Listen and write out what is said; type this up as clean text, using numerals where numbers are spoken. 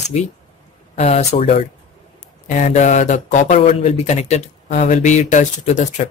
To be soldered, and the copper one will be connected, will be touched to the strip.